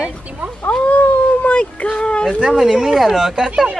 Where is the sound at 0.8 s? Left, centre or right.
Left.